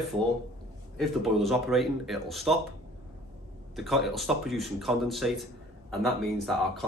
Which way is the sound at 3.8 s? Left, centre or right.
Centre.